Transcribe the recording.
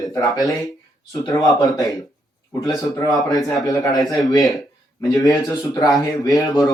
तर आपल्याला हे सूत्र वापरता येईल. कुठलं सूत्र वापरायचं आहे? आपल्याला काढायचं आहे वेळ. म्हणजे वेळचं सूत्र आहे वेळ बरोबर.